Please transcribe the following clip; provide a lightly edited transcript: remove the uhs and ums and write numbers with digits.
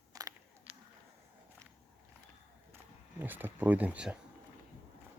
Ось так пройдемося.